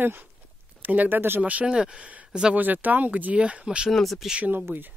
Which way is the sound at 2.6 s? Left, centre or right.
Right.